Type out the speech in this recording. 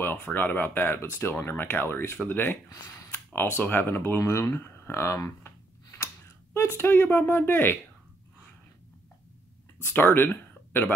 Well, forgot about that, but still under my calories for the day. Also having a Blue Moon. Let's tell you about my day. Started at about